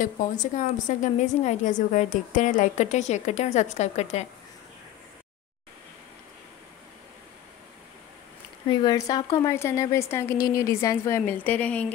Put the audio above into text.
तक पहुंच सकें और इस तरह के अमेजिंग आइडियाज़ वगैरह देखते रहें, लाइक करते हैं, शेयर करते हैं और सब्सक्राइब करते रहें। व्यूअर्स, आपको हमारे चैनल पर इस तरह के new new design वगैरह मिलते रहेंगे।